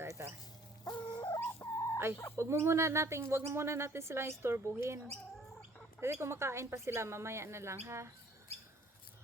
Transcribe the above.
Ito. Ay, wag muna natin silang istorbohin. Kasi kumakain pa sila, mamaya na lang ha.